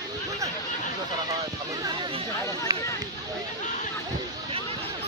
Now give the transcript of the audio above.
Video করা হয় ভালো।